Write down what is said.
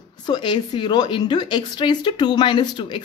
So a0 into x raised to 2 minus 2.